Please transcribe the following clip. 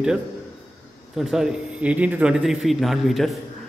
So sorry, 18 to 23 feet, not meters.